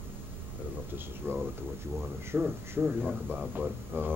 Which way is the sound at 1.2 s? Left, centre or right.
Right.